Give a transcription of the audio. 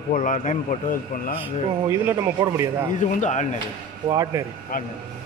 போடலாம், டைம் போட்டு இது பண்ணலாம். ஓ, இதில் நம்ம போட முடியாதா? இது வந்து ஆர்டினரி. ஓ, ஆர்டினரி. ஆர்டினரி.